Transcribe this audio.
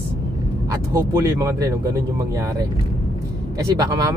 At hopefully, mga dre, no, ganun yung mangyari. Kasi baka mamaya